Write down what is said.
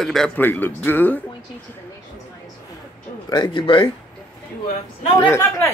Look at that plate, look good. Thank you, babe. You welcome. No, that's my plate.